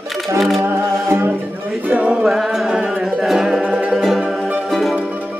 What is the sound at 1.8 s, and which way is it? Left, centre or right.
Music, right.